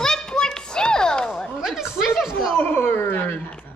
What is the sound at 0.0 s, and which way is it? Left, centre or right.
Children playing, centre.